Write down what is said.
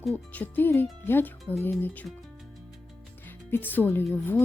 4-5 хвилиночок. Підсолюю воду.